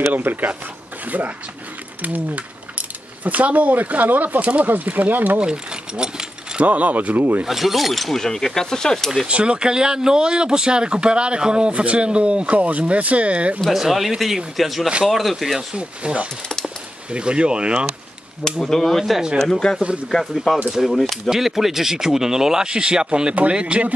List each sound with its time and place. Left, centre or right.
0.1 s speech: right
5.4 s mechanisms: right
6.6 s speech: right
7.4 s speech: centre
8.2 s speech: centre
9.3 s speech: right
13.7 s speech: centre
15.7 s speech: right
18.4 s speech: centre
20.8 s speech: centre; by 23.9 s right